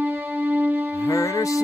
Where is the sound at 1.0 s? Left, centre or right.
Left.